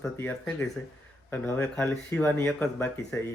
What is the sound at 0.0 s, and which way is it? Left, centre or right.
A man's voice, centre.